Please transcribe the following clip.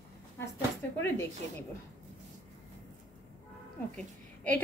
আস্তে আস্তে করে দেখিয়ে নিব। ওকে, এটা।